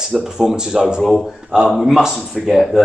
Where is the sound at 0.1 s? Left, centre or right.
Centre.